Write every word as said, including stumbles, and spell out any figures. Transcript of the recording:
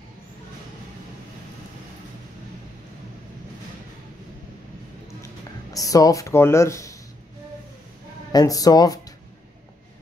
Soft collar and soft.